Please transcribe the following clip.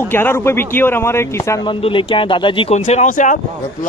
11 रुपए बिकी और हमारे किसान बंधु लेके आए। दादाजी कौन से गांव से आप?